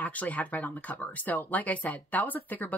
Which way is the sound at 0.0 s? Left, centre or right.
Left.